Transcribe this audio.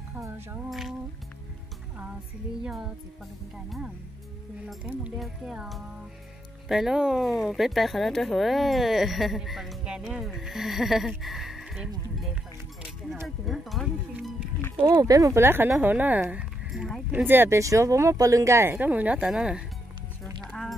Khó rõ xử lý do chỉ có lần cái nè thì là cái một đeo kia. Phải lô, phải phải khả năng cho hỏi. Ô, bé một bữa khả năng hổ nè. Giờ bé số bố một bữa lưng cái, có một nhỏ tao nè.